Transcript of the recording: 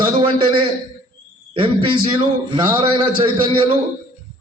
చదువు అంటేనే ఎంపీసీలు, నారాయణ చైతన్యలు.